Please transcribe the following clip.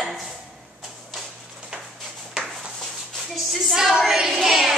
Discovery Camp.